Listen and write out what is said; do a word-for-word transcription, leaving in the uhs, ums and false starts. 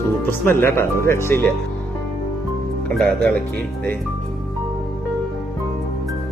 Super സ്മെല്ലാട്ടാ, ഒരു രക്ഷയില്ല. കണ്ട, അത് ഇളക്കി ദേ.